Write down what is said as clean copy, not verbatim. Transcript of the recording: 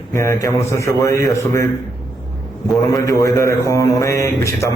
কেমন আছেন সবাই? আসলে গরমের যে ওয়েদার এখন অনেক বেশি।